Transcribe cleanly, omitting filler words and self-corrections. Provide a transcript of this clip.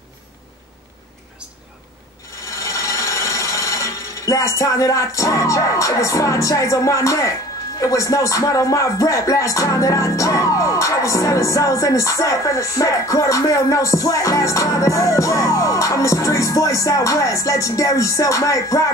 Messed it up. Last time that I checked, it was 5 chains on my neck. It was no smut on my rep. Last time that I checked, I was selling zones in the set. Make a quarter mil, no sweat. Last time that I checked, I'm the street's voice out west. Legendary self-made progress.